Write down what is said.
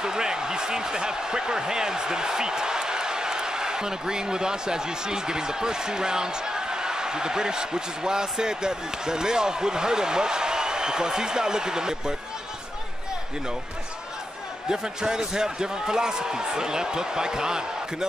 The ring, he seems to have quicker hands than feet. Agreeing with us, as you see, giving the first two rounds to the British. Which is why I said that that layoff wouldn't hurt him much, because he's not looking to make, but, you know, different trainers have different philosophies. Good left hook by Khan. Canelo.